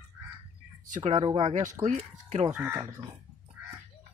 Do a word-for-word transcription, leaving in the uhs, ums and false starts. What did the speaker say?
सिकुड़ा रोग आ गया, उसको ये क्रॉस में काट दो।